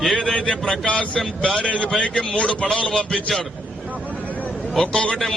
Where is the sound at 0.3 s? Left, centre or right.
Left.